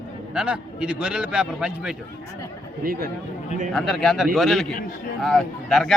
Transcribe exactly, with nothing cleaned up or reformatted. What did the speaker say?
నాన్న, ఇది గొర్రెల పేపర్ పంచిపెట్టు అందరికి, అందరికి గొర్రెలకి. ఆ, దర్గా.